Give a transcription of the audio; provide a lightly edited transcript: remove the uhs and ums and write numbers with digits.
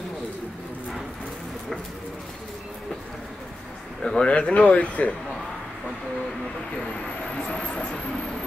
Agora é de noite.